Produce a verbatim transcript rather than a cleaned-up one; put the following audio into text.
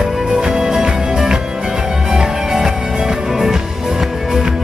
(no speech)